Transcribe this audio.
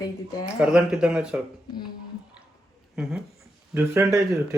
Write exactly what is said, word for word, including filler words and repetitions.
ಐತೆ. ಕರ್ದಂಟಿದ್ದಂಗೆ ಐತೆ ಸ್ವಲ್ಪ. ಹ್ಞೂ ಹ್ಞೂ ಡಿಫ್ರೆಂಟ್ ಐತಿ ಇದು.